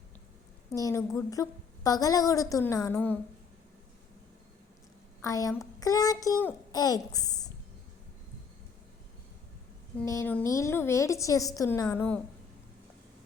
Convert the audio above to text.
నేను గుడ్లు పగలగొడుతున్నాను. I am cracking eggs. నేను నీళ్ళు వేడి చేస్తున్నాను.